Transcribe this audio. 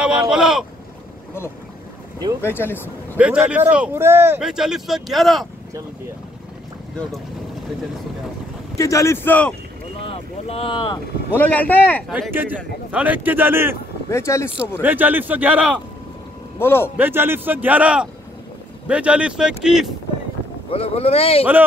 बोलो. बोलो. 4200. 4200. पूरे. 4211. 4100. बोला बोला. बोलो जालटे. 41.5. 4200 पूरे. 4211. बोलो. 4211, 4221. बोलो बोलो रे. बोलो.